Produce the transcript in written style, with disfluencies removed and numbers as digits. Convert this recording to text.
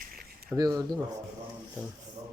Abi oldu mu? Tamam.